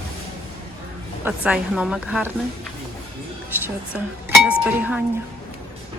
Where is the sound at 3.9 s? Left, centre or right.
Centre.